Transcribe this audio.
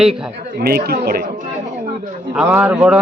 খায়। মেয়ে কি করে? আমার বড়।